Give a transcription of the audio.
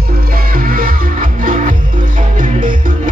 (no speech)